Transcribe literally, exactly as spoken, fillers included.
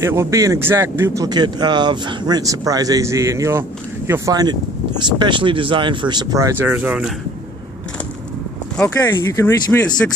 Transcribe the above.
It will be an exact duplicate of Rent Surprise A Z, and you'll you'll find it especially designed for Surprise, Arizona. Okay, you can reach me at six.